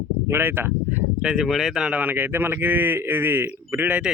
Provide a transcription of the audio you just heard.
మూడైతా friends, మూడైతానంట మనకైతే. మనకి ఇది బ్రీడ్ అయితే.